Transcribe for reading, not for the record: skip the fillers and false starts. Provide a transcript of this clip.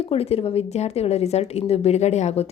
ಕುಳಿತಿರುವ ವಿದ್ಯಾರ್ಥಿಗಳ ರಿಸಲ್ಟ್ ಇಂದು ಬಿಡುಗಡೆ ಆಗುತ್ತಿದೆ.